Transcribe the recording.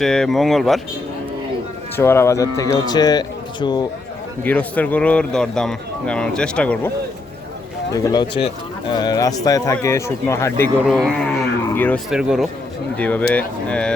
মঙ্গলবার চোয়ারা বাজার থেকে হচ্ছে কিছু গৃহস্থের গরুর দরদাম জানানোর চেষ্টা করব, যেগুলো হচ্ছে রাস্তায় থাকে শুকনো হাড্ডি গরু, গৃহস্থের গরু, যেভাবে।